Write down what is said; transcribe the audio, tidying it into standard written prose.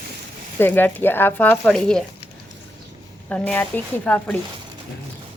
તે ગાંઠિયા, આ ફાફડી છે અને આ તીખી ફાફડી.